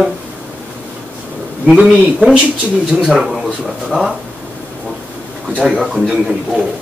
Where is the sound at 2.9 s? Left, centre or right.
Centre.